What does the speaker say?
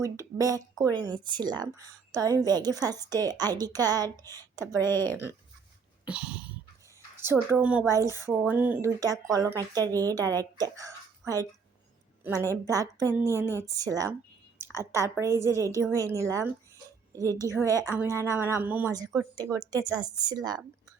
Bag করে নিচ্ছিলাম। তো আমি ব্যাগে ফার্স্টে আইডি কার্ড, তারপরে ছোটো মোবাইল ফোন, দুইটা কলম, একটা রেড আর একটা হোয়াইট মানে ব্ল্যাক পেন নিয়ে নিচ্ছিলাম। আর তারপরে এই যে রেডি হয়ে নিলাম। রেডি হয়ে আমি আর আমার আম্মু মজা করতে করতে যাচ্ছিলাম।